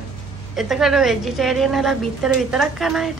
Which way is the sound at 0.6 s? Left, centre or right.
Centre.